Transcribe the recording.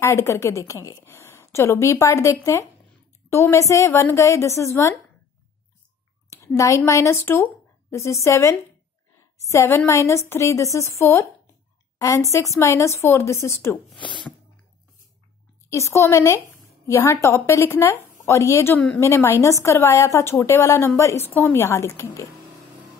Add करके देखेंगे। चलो बी पार्ट देखते हैं। 2 में से 1 गए, this is 1, 9 minus 2 this is 7, 7 minus 3 this is 4 and 6 minus 4 this is 2। इसको मैंने यहाँ टॉप पे लिखना है और ये जो मैंने माइनस करवाया था छोटे वाला नंबर, इसको हम यहाँ लिखेंगे।